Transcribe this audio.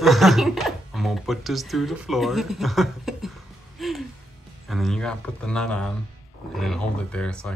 I'm gonna put this through the floor. And then you gotta put the nut on and then hold it there so I